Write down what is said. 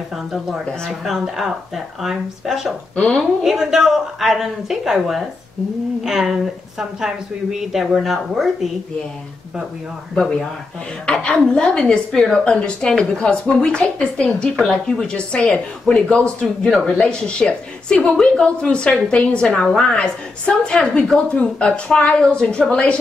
Found the Lord, and I found out that I'm special, even though I didn't think I was. And sometimes we read that we're not worthy, but we are. But we are. But we are. I'm loving this spirit of understanding, because when we take this thing deeper, like you were just saying, when it goes through, you know, relationships. See, when we go through certain things in our lives, sometimes we go through trials and tribulations.